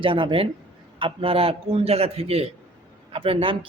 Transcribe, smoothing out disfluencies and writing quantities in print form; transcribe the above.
জানাবেন আপনারা কোন জায়গা থেকে, আপনার নাম।